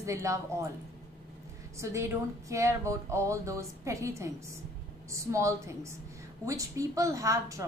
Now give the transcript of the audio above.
They love all. So they don't care about all those petty things, small things, which people have trouble.